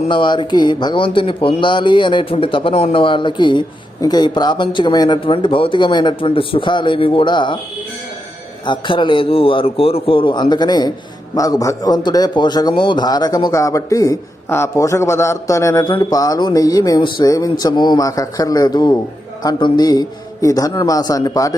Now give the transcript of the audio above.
ఉన్నవారికి, భగవంతుని పొందాలి అనేటువంటి తపన ఉన్న వాళ్ళకి ఇంకా ఈ ప్రాపంచికమైనటువంటి భౌతికమైనటువంటి సుఖాలేవి కూడా అక్కరలేదు, వారు కోరుకోరు. అందుకనే మాకు భగవంతుడే పోషకము ధారకము కాబట్టి ఆ పోషక పదార్థాలైనటువంటి పాలు నెయ్యి మేము సేవించము, మాకు అక్కర్లేదు అంటుంది ఈ ధనుర్మాసాన్ని.